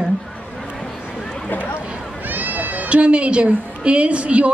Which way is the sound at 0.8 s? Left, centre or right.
Centre.